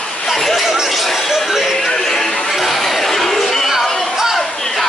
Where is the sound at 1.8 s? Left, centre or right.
Centre.